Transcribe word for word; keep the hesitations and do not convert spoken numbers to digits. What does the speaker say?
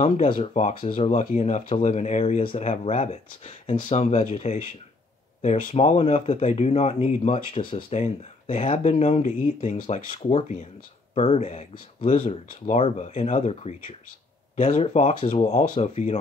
Some desert foxes are lucky enough to live in areas that have rabbits and some vegetation. They are small enough that they do not need much to sustain them. They have been known to eat things like scorpions, bird eggs, lizards, larvae, and other creatures. Desert foxes will also feed on